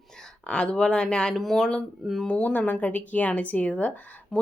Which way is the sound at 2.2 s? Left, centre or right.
Left.